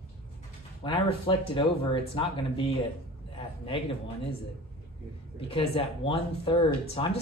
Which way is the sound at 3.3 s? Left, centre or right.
Centre.